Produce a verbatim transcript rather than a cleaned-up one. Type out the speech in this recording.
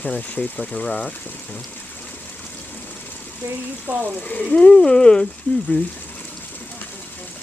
Kind of shaped like a rock. So. Brady, you falling asleep. Excuse me.